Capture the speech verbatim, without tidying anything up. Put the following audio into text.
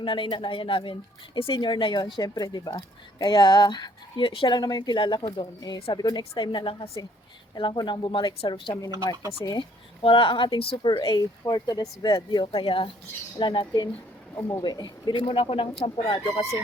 Nanay-nanayan namin. Eh, senior na yon syempre, di ba? Kaya, y- siya lang naman yung kilala ko doon. Eh, sabi ko next time na lang kasi kailangan ko nang bumalik sa Russia Mini Mart kasi wala ang ating Super A for today's video. Kaya, wala natin umuwi. Bili muna ako ng champurado kasi.